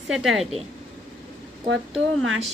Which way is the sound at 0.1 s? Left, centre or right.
Centre.